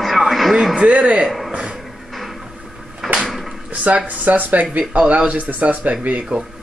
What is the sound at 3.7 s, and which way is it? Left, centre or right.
Speech, right.